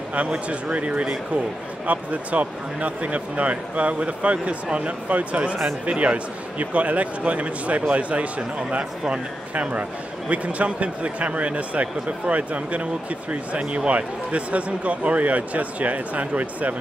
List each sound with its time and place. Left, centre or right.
0.1 s speech: right